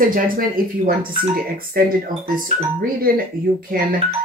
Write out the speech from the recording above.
And gentlemen, if you want to see the extended of this reading, you can